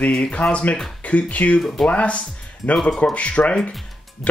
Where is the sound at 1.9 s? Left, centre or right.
Left.